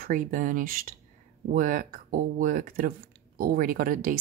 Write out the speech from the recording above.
Pre-burnished work or work that have already got a